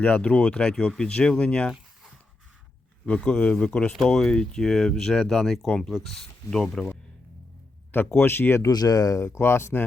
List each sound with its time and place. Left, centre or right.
0.0 s speech: centre
3.1 s speech: centre
7.9 s speech: left
8.6 s speech: left